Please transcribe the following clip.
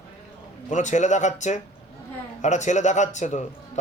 কোনো ছেলে দেখাচ্ছে? হ্যাঁ। একটা ছেলে দেখাচ্ছে তো।